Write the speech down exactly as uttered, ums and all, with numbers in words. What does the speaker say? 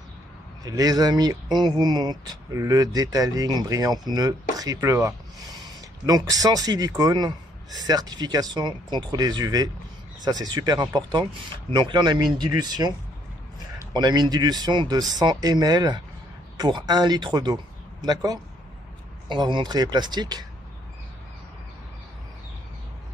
Les amis, on vous montre le detailing brillant pneu triple A. Donc sans silicone, certification contre les U V, ça c'est super important. Donc là on a mis une dilution, on a mis une dilution de cent millilitres pour un litre d'eau, d'accord? On va vous montrer les plastiques.